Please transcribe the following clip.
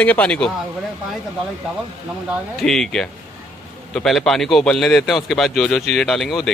देंगे पानी को। हाँ, उबलेगा पानी तब डालेंगे चावल, नमक डालेंगे। ठीक है, तो पहले पानी को उबलने देते हैं, उसके बाद जो जो चीज़ें डालेंगे वो देख।